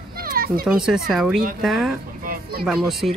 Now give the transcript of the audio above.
Entonces ahorita vamos a ir.